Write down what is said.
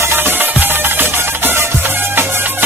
(no speech)